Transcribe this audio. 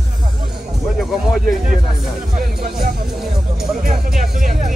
Moja kwa moja ingie na imani.